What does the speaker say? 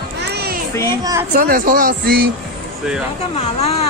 C，真的抽到 C。 C 啊！干嘛啦？